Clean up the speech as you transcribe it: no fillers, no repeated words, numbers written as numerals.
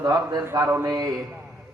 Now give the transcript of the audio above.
ধরদের কারণে।